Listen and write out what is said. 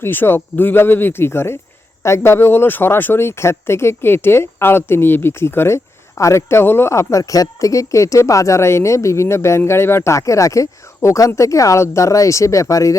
কৃষক দুইভাবে বিক্রি করে। একভাবে হলো সরাসরি ক্ষেত থেকে কেটে আড়তে নিয়ে বিক্রি করে, আরেকটা হলো আপনার ক্ষেত থেকে কেটে বাজারে এনে বিভিন্ন ভ্যান গাড়ি বা ট্রাকে রাখে, ওখান থেকে আড়তদাররা এসে ব্যাপারীরা।